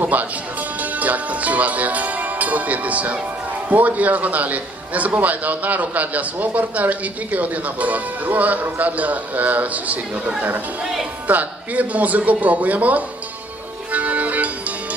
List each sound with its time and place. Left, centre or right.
0.0 s a man's voice: right
13.9 s music: right